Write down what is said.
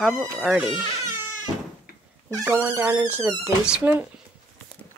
Alrighty. Going down into the basement.